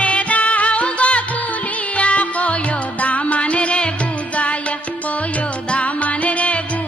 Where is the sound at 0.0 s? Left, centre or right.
Left.